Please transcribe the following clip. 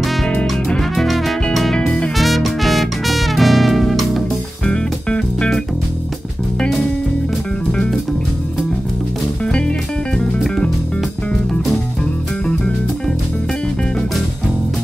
(no speech)